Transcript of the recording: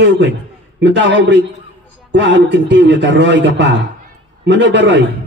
Kein. Mynta ong bri kwah ban kyntiew ïa ka roi ka par. Mano ba roi?